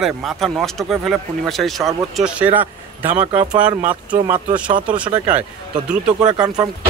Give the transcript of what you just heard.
মাথা নষ্ট করে ফেলে পূর্ণিমা শাড়ি সর্বোচ্চ সেরা ধামাকা অফার মাত্র মাত্র 1700 টাকায়। তো দ্রুত করে কনফার্ম।